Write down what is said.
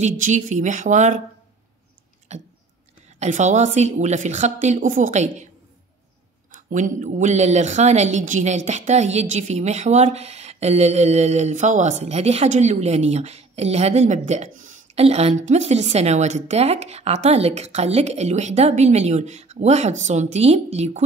تجي في محور الفواصل ولا في الخط الأفقي، ولا الخانة اللي تجي هنا لتحتها هي تجي في محور الفواصل. هذه حاجة الأولانية، هذا المبدأ. الآن تمثل السنوات تاعك، أعطالك قال لك الوحدة بالمليون، 1 سنتيم لكل.